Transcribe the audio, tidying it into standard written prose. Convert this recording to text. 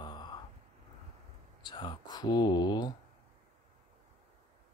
자, 9.